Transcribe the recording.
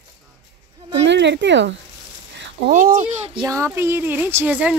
तुम लोग लड़ते हो? ओ यहाँ पे ये दे रहे हैं 6,900।